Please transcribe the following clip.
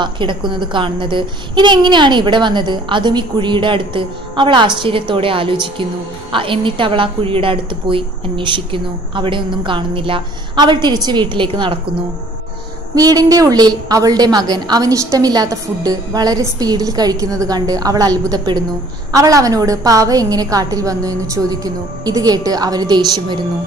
കിടക്കുന്നത് കാണുന്നത്. ഇതെങ്ങനെയാണ് ഇവിടെ വന്നത്, അതും ഈ കുഴിയുടെ അടുത്ത്? അവൾ ആശ്ചര്യത്തോടെ ആലോചിക്കുന്നു. എന്നിട്ട് അവൾ ആ കുഴിയുടെ അടുത്ത് പോയി അന്വേഷിക്കുന്നു. അവിടെ ഒന്നും കാണുന്നില്ല. അവൾ തിരിച്ചു വീട്ടിലേക്ക് നടക്കുന്നു. വീടിന്റെ ഉള്ളിൽ അവളുടെ മകൻ അവനിഷ്ടമില്ലാത്ത ഫുഡ് വളരെ സ്പീഡിൽ കഴിക്കുന്നത് കണ്ട് അവൾ അത്ഭുതപ്പെടുന്നു. അവൾ അവനോട് പാവ എങ്ങനെ കാട്ടിൽ വന്നു എന്ന് ചോദിക്കുന്നു. ഇത് കേട്ട് അവന് ദേഷ്യം വരുന്നു.